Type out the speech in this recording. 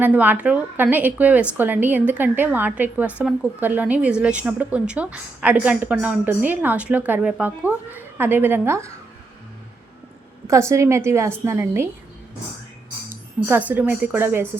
Water కన్నా ఎక్కువే వేసుకోవాలండి, ఎందుకంటే వాటర్ ఎక్కువ వేస్తే మన కుక్కర్లోని విజిల్ వచ్చినప్పుడు కొంచెం అడుగంటకుండా ఉంటుంది. లాస్ట్లో కరివేపాకు, అదేవిధంగా కసూరి మేతి వేస్తున్నానండి. కసూరి మేతి కూడా వేసేసి.